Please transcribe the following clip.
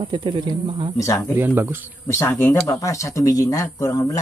Itu durian mahal. Musangking. Durian bagus. Musangking itu Bapak satu bijinya kurang lebih.